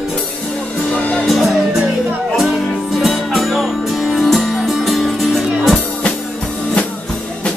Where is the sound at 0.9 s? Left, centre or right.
Left.